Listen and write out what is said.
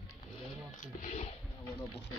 والا بخور.